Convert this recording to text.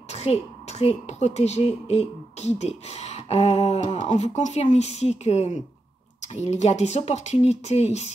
Très, très protégé et guidé. On vous confirme ici que il y a des opportunités ici.